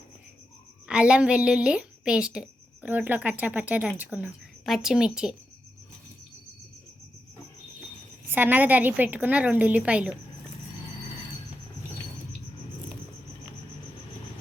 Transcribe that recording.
అల్లం వెల్లుల్లి పేస్ట్ రోట్లో కచ్చా పచ్చా దంచుకున్నాం. పచ్చిమిర్చి, సన్నగా తరిగి పెట్టుకున్న 2 ఉల్లిపాయలు.